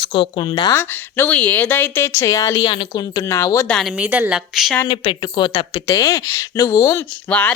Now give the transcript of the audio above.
చేసుకోకుండా నువ్వు ఏదైతే చేయాలి అనుకుంటున్నావో దాని మీద లక్ష్యాన్ని పెట్టుకో తప్పితే నువ్వు వారి.